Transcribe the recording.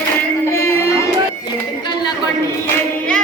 எட்டுக்கல்ல கொண்டு எரிய.